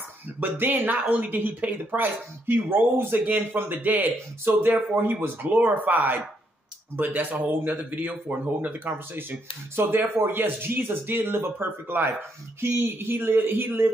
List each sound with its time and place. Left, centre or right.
0.4 s a man's voice: right